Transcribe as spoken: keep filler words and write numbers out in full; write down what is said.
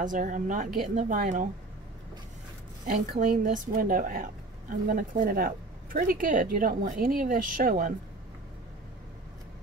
I'm not getting the vinyl, and clean this window out. I'm gonna clean it out pretty good. You don't want any of this showing.